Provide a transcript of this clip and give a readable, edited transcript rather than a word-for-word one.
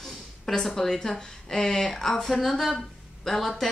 Pra essa paleta. A Fernanda, ela até